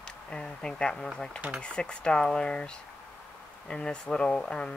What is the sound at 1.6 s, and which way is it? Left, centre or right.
Speech, centre.